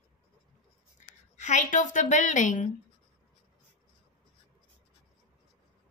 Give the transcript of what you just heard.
Height of the building.